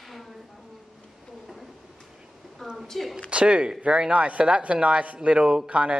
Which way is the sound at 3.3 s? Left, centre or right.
Right.